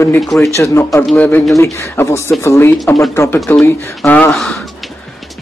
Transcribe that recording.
Unique creatures, no earth livingly, I was symphony, I'm a tropically.